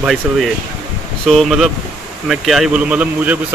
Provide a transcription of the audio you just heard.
भाई साहब ये। सो मतलब मैं क्या ही बोलूँ, मतलब मुझे गुस्सा।